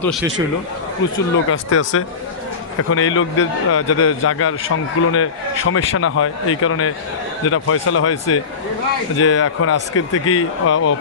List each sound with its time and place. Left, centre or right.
0.0 s speech: centre
1.5 s a man's voice: left